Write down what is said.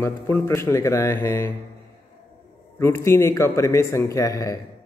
महत्वपूर्ण प्रश्न लेकर आए हैं। √3 एक अपरिमेय संख्या है।